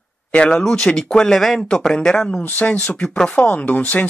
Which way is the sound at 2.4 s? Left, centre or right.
Left.